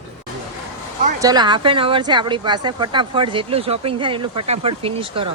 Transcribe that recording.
ચલો, half an hour છે આપણી પાસે. ફટાફટ જેટલું શોપિંગ થાય એટલું ફટાફટ ફિનિશ કરો.